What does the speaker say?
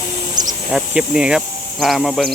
ครับคลิปนี้ครับพามาเบิง